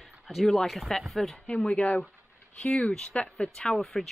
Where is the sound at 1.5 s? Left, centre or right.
Left.